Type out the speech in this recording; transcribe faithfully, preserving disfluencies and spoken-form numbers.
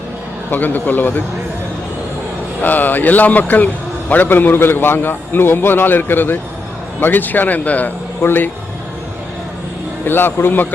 பகிர்ந்து கொள்வது. ஆஹ் எல்லா மக்கள் வடபழனி முருகனுக்கு வாங்க. இன்னும் ஒன்பது நாள் இருக்கிறது. மகிழ்ச்சியான இந்த கொள்ளை எல்லா குடும்ப.